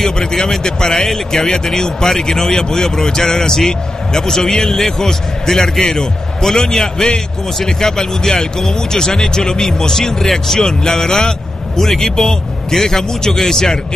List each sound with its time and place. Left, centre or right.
0.0 s a man's voice: centre